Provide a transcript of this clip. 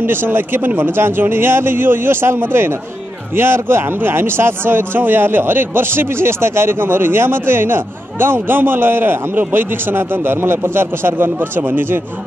फाउन्डेसनलाई के पनि भन्न चाहन्छु भने यहाँहरूले यो साल मात्रै होइन, यहाँहरूको हामी साथ सहयोग छौँ। यहाँहरूले हरेक वर्षपछि यस्ता कार्यक्रमहरू यहाँ मात्रै होइन, गाउँ गाउँमा लगेर हाम्रो वैदिक सनातन धर्मलाई प्रचार प्रसार गर्नुपर्छ भन्ने चाहिँ।